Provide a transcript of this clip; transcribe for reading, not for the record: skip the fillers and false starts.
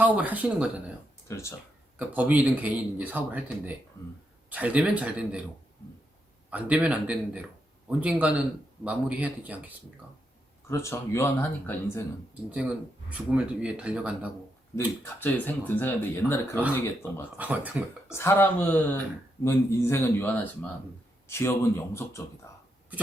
사업을 하시는 거잖아요. 그렇죠. 그러니까 법인이든 개인이든 이제 사업을 할 텐데 잘 되면 잘 된 대로, 안 되면 안 되는 대로 언젠가는 마무리해야 되지 않겠습니까? 그렇죠. 유한하니까 인생은. 인생은 죽음을 위해 달려간다고. 근데 갑자기 든 생각인데 옛날에 그런 얘기 했던 것 같아요. 어떤 거요? 사람은 인생은 유한하지만 기업은 영속적이다. 그죠?